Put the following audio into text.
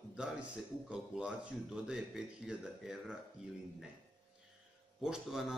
Da li se u kalkulaciju dodaje 5000 evra ili ne? Poštovana